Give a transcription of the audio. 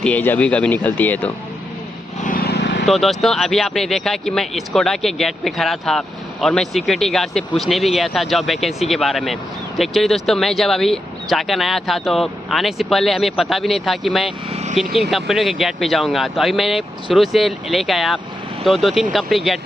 है जब भी कभी निकलती है। तो दोस्तों अभी आपने देखा कि मैं स्कोडा के गेट पे खड़ा था और मैं सिक्योरिटी गार्ड से पूछने भी गया था जॉब वैकेंसी के बारे में। तो एक्चुअली दोस्तों मैं जब अभी चाकन आया था तो आने से पहले हमें पता भी नहीं था कि मैं किन किन कंपनियों के गेट पे जाऊंगा। तो अभी मैंने शुरू से लेकर आया तो 2-3 कंपनी गेट।